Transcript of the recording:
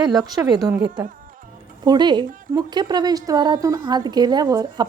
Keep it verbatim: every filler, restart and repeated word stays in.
लक्ष वेधून घेतात. पुढे मुख्य प्रवेशद्वारातून आत गेल्यावर.